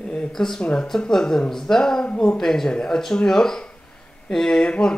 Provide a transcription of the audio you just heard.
Kısmına tıkladığımızda bu pencere açılıyor. Burada.